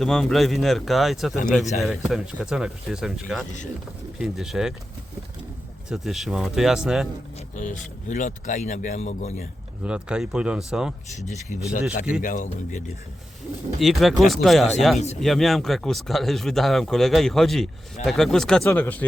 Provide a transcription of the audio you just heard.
Tu mam blajwinerka i co ten blajwinerek? Samiczka. Co ona kosztuje samiczka? 5 dyszek. Co ty jeszcze mamy? To jasne? To jest wylotka i na białym ogonie. Wylotka i pojlon są. Trzy dyszki wylotka, dyszki. ten biały ogon dwie dychy. I krakuska ja. Samica. Ja miałem krakuska, ale już wydałem kolega i chodzi. Ta krakuska co ona kosztuje?